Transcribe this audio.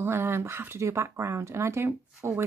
And I have to do a background, and I don't always